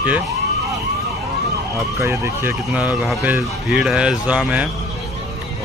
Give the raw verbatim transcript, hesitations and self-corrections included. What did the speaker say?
के आपका ये देखिए कितना वहाँ पे भीड़ है, जाम है।